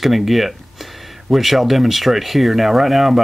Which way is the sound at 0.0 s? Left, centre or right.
Centre.